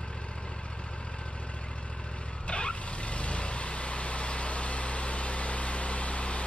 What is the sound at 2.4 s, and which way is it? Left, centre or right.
Vehicle, left.